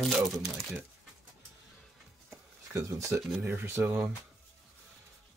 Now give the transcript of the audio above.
To open like it. It's because it's been sitting in here for so long.